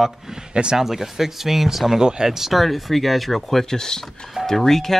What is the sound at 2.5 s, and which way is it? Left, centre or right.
Speech, centre.